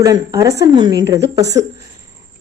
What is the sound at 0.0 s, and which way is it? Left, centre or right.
A woman's voice, centre.